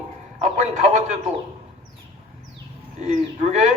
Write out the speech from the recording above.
आपण धावत येतो की दुर्गे.